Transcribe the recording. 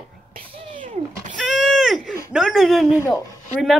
No, no, no, no, no. Remember.